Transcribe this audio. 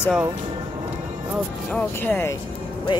So, okay. Wait.